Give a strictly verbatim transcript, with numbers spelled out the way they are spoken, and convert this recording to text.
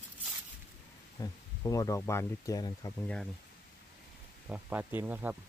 ผมเอาดอกบานอยุแจนั่นครับบางยานี่ ปลาตีนกันครับ